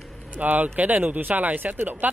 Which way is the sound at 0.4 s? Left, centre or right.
Right.